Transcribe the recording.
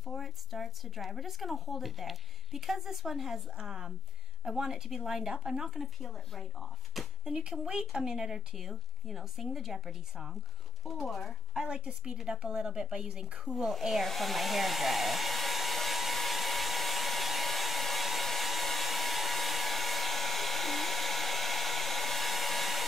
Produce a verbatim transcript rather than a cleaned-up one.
Before it starts to dry. We're just gonna hold it there. Because this one has, um, I want it to be lined up, I'm not gonna peel it right off. Then you can wait a minute or two, you know, sing the Jeopardy song, or I like to speed it up a little bit by using cool air from my hairdryer.